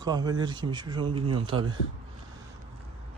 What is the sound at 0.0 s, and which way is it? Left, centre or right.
Speech, centre.